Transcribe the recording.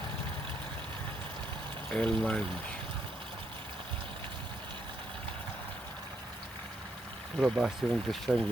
Elmaymış. Bura bahçenin dıştan.